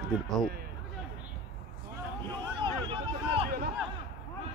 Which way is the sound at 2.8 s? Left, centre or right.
Right.